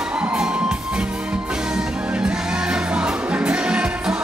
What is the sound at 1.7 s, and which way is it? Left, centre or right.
Music, centre.